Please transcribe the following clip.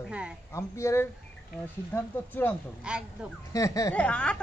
হ্যাঁ, আম্পায়ারের সিদ্ধান্ত চূড়ান্ত একদম।